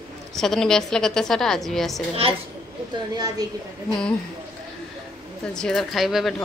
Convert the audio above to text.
ସେଦିନ ବି ଆସିଥିଲା କେତେ ସାରା, ଆଜି ବି ଆସିଲେ। ତ ଝିଅ ତାର ଖାଇବା ଏବେ।